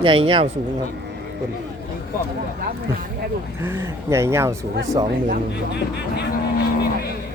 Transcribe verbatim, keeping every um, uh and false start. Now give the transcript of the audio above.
ใหญ่เง่าวสูงครับคุณ ใหญ่เง่าวสูงสองหมื่น